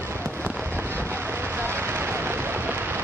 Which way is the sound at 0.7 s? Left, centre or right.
Right.